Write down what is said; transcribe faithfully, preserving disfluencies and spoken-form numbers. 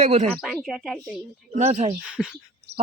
ભેગું થાય? પાંચસો થાય તો ન થાય.